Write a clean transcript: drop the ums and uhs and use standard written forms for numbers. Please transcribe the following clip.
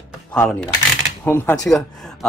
怕了你了，我们把这个。